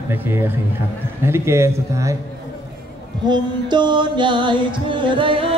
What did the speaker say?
โอเคโอเคครับนะลิเกสุดท้าย ผมโจรใหญ่ชื่อไร